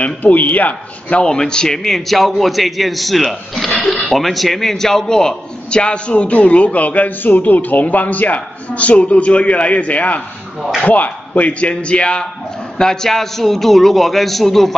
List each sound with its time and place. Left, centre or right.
0.0 s a man's voice: left; by 14.7 s centre